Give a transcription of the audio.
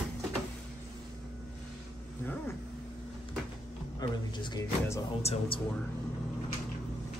Yeah. I really just gave you guys a hotel tour.